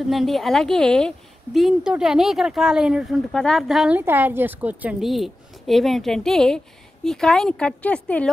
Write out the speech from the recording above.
ఉందండి. అలాగే దీంతో అనేక రకాలైనటువంటి పదార్థాలని తయారు చేసుకోవచ్చండి. ఏమేమిటంటే ఈ కాయని కట్ చేస్తే.